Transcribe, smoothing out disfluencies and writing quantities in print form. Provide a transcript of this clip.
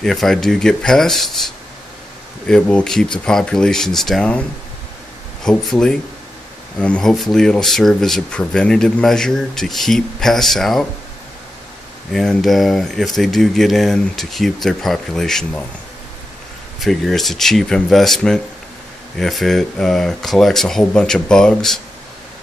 If I do get pests, it will keep the populations down, hopefully. Hopefully it'll serve as a preventative measure to keep pests out, and if they do get in, to keep their population low. Figure it's a cheap investment if it collects a whole bunch of bugs.